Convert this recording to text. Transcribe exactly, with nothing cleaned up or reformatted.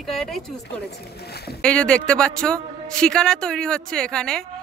শিকারাটাই choose করেছি। এই যে দেখতে পাচ্ছ, শিকারা তৈরি হচ্ছে এখানে।